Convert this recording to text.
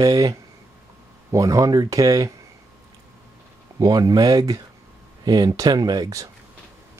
100K, 1 meg, and 10 megs.